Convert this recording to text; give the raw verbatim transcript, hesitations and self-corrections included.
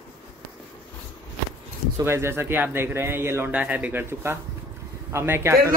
So guys जैसा कि आप देख रहे हैं ये लौंडा है बिगड़ चुका। अब मैं क्या करूं?